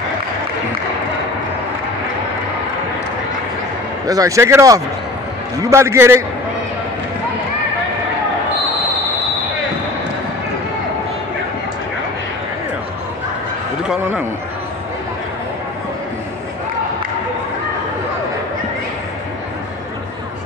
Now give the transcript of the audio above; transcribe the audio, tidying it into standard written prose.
That's right. Shake it off. You about to get it. What you call on that one?